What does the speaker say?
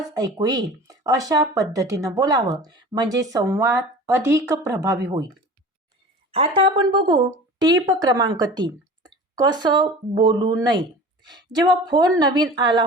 ऐकू येईल अशा पद्धतीनं बोलावं, म्हणजे संवाद अधिक प्रभावी होईल. आता आपण बघू टीप क्रमांक 3, कसं बोलू नये. जेव्हा फोन नवीन आला.